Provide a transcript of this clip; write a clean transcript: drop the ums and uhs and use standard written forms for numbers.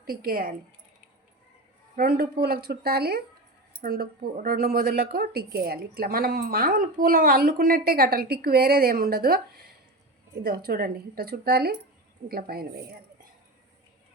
టిక్కేయాలి. రెండు పూలకు చుట్టాలి, రెండు మొదలకు టిక్కేయాలి. ఇట్లా మనం మామూలు పూల అల్లుకున్నట్టే కట్టాలి, టిక్కు వేరేది ఏమి ఉండదు. ఇదో చూడండి, ఇట్లా చుట్టాలి, ఇట్లా పైన వేయాలి.